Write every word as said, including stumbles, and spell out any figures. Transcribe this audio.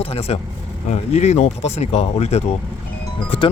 다녔어요. 예, 일이 너무 바빴으니까 어릴 때도. 예, 그때는.